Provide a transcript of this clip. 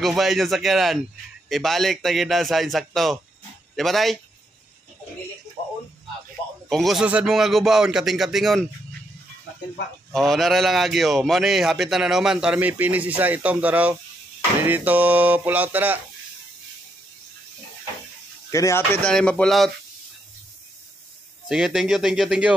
Gubayin yung sakyanan. Ibalik ta gid na sa insakto. Di ba, tay? Kung gusto sad mo nga gubaon, kating-katingon. Oh, nara lang agi oh. Mo ni hapit na naman, tara may finish isa itom taraw. Ready to pull out na. Kini hapit na ni ma-pull out. Sige, thank you, thank you, thank you.